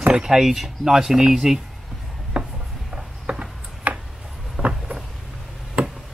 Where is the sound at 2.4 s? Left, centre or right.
Centre.